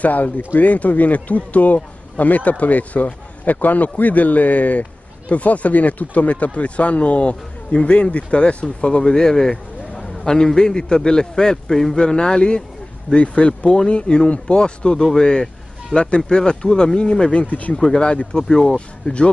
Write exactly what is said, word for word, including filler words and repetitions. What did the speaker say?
Saldi, qui dentro viene tutto a metà prezzo. Ecco, hanno qui delle... per forza viene tutto a metà prezzo, hanno in vendita, adesso vi farò vedere, hanno in vendita delle felpe invernali, dei felponi in un posto dove la temperatura minima è venticinque gradi, proprio il giorno.